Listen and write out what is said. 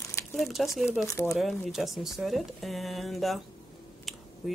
Just a little bit of water, and you just insert it, and we